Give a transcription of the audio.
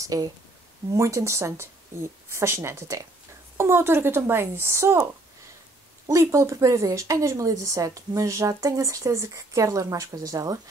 É muito interessante e fascinante até. Uma autora que eu também só li pela primeira vez em 2017, mas já tenho a certeza que quero ler mais coisas dela.